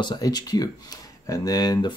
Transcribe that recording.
HQ. And then the